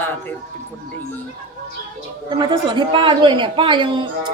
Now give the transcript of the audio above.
เธอเป็นคนดี ทำไมต้องสวดให้ป้าด้วยเนี่ย ป้ายัง